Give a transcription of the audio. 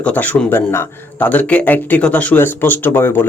কথা শুনবেন না। তাদেরকে একটি কথা সুস্পষ্টভাবে বলে।